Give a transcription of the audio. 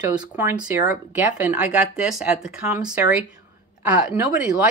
Corn syrup, Geffen. I got this at the commissary. Nobody liked.